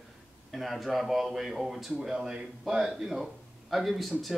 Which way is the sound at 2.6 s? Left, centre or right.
Centre.